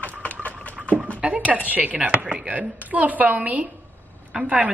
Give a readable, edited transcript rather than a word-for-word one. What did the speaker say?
I think that's shaken up pretty good. It's a little foamy. I'm fine with